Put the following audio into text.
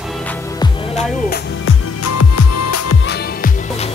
Layo.